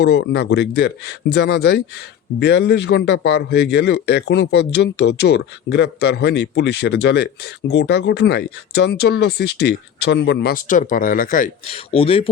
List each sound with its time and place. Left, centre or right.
0.0 s a man's voice: left